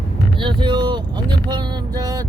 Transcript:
안녕하세요. 안경 파는 남자.